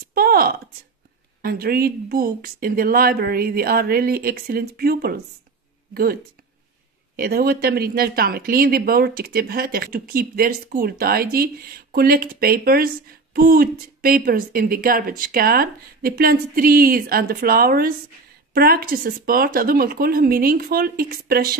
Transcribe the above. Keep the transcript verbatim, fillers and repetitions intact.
Sport and read books in the library. They are really excellent pupils. Good. هذا هو التمرين. تنجم تعمل clean the board، تكتبها، to keep their school tidy, collect papers, put papers in the garbage can, they plant trees and flowers, practice sport. هذوما كلهم meaningful expression.